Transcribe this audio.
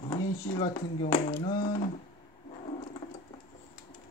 ENC 같은 경우에는